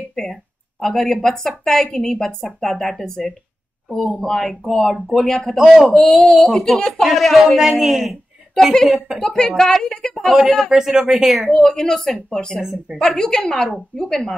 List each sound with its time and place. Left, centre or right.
0.1 s a sound: centre
1.6 s speech: centre
5.6 s speech: centre
5.9 s a man's voice: centre
9.2 s speech: centre
10.3 s a man's voice: centre
11.4 s speech: centre
12.5 s speech: centre
13.0 s speech: centre